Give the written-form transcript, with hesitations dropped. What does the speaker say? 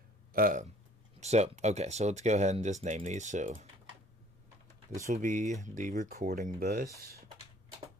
So let's go ahead and just name these. So this will be the recording bus.